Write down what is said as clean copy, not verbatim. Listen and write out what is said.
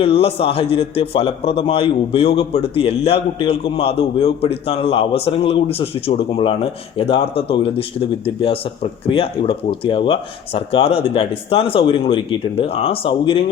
ഉള്ള സാഹചര്യത്തെ ഫലപ്രദമായി ഉപയോഗപ്പെടുത്തി എല്ലാ കുട്ടികൾക്കും അത് ഉപയോഗപ്പെടുത്താനുള്ള അവസരങ്ങൾ കൂടി സൃഷ്ടിച്ചു കൊടുക്കുമ്പോഴാണ് യഥാർത്ഥ തൊഴിലധിഷ്ഠിത വിദ്യാഭ്യാസ പ്രക്രിയ ഇവിടെ പൂർത്തിയാവുക. സർക്കാർ അതിന്റെ അടിസ്ഥാന സൗകര്യങ്ങൾ ഒരുക്കിയിട്ടുണ്ട്. ആ സൗകര്യങ്ങൾ.